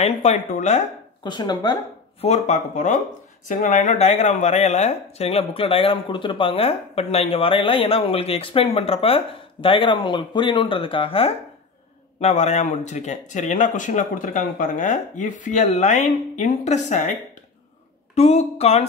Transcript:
9.2ல question number 4 பார்க்க போகிறோம். சரிங்களா? நான் இன்னும் டயக்ராம் வரையலை. சரிங்களா? புக்கில் டயக்ராம் கொடுத்துருப்பாங்க, பட் நான் இங்கே வரையலை. ஏன்னா உங்களுக்கு எக்ஸ்பிளைன் பண்ணுறப்ப டயக்ராம் உங்களுக்கு புரியணுன்றதுக்காக நான் வரையாம முடிச்சிருக்கேன். சரி, என்ன கொஸ்டினில் கொடுத்துருக்காங்க பாருங்க. If a line intersect two